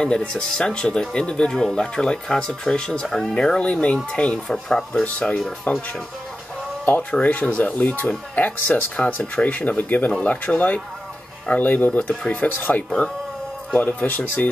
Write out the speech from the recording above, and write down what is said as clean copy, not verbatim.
That it's essential that individual electrolyte concentrations are narrowly maintained for proper cellular function. Alterations that lead to an excess concentration of a given electrolyte are labeled with the prefix hyper, while deficiencies